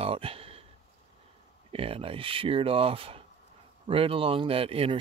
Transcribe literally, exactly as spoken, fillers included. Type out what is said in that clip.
Out, and I sheared off right along that inner.